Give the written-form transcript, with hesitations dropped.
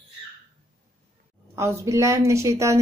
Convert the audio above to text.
औज़ुबिल्लाहि।